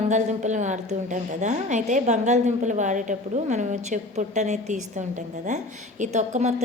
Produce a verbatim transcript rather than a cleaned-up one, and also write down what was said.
బంగాళదుంపలు వాడుతూ ఉంటాం కదా. అయితే బంగాళదుంపలు వాడేటప్పుడు మనం చెప్పు పొట్టు అనేది తీస్తూ ఉంటాం కదా. ఈ తొక్క మొత్తం.